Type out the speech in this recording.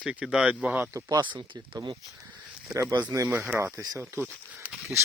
Кидають багато пасинків, тому треба з ними гратися. Тут.